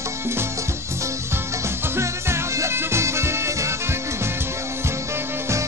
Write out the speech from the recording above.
I said it now that you're moving and you got the groove, y'all.